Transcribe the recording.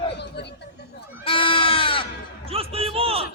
Чого стоїмо?